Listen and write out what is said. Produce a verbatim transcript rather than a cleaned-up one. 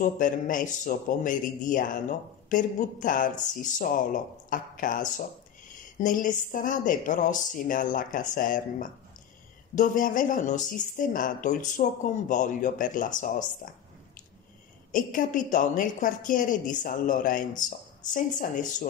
Permesso pomeridiano per buttarsi solo, a caso, nelle strade prossime alla caserma, dove avevano sistemato il suo convoglio per la sosta. E capitò nel quartiere di San Lorenzo, senza nessun.